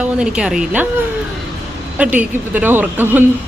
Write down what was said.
എനിക്കറിയില്ല. ടീക്ക് ഇപ്പം തന്നെ ഉറക്കം വന്നു.